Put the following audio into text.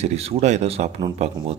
சரி சூடாக ஏதோ சாப்பிடணும்னு பார்க்கும்போது.